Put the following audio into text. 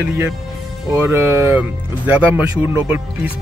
लिए और ज़्यादा मशहूर नोबेल पीस।